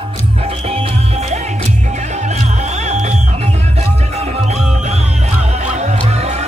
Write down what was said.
కట్టినావే ఇయ్యాల అమ్మ గజ్జలమ్మ ఊగాల.